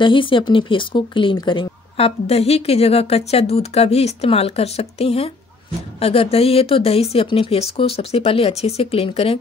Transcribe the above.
दही से अपने फेस को क्लीन करेंगे। आप दही की जगह कच्चा दूध का भी इस्तेमाल कर सकती हैं। अगर दही है तो दही से अपने फेस को सबसे पहले अच्छे से क्लीन करें।